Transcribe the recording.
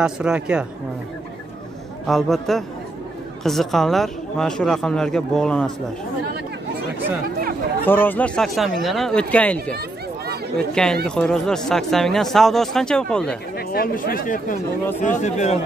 Jasur aka, mana. Albatta qiziqqanlar mana shu raqamlarga bog'lanasizlar. 80. Xo'rozlar 80 mingdan, o'tgan yilgi. O'tgan yilgi xo'rozlar 80 mingdan. Savdosi qancha bo'lib qoldi? 65 deyapman.